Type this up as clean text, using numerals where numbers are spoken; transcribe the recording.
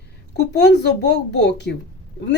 Купон з обох боків.